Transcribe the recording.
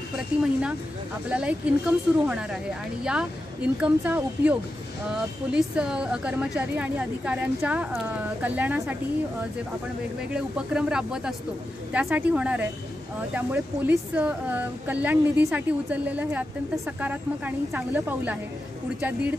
प्रति महिना आपल्याला एक इन्कम सुरू होणार आहे आणि या इन्कमचा उपयोग पोलीस कर्मचारी आणि अधिकाऱ्यांच्या कल्याणासाठी जे आपण वेगवेगळे उपक्रम राबवत असतो त्यासाठी होणार आहे. त्यामुळे पोलीस कल्याण निधीसाठी उचललेलं हे अत्यंत सकारात्मक आणि चांगलं पाऊल आहे. पुढच्या 1.5